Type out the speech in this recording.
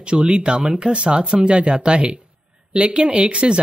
चोली दामन का साथ समझा जाता है, लेकिन एक से।